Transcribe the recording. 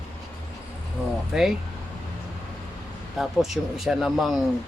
Okay. Tapos yung isa namang